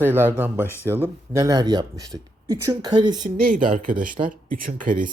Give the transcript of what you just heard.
Sayılardan başlayalım. Neler yapmıştık? 3'ün karesi neydi arkadaşlar? 3'ün karesi.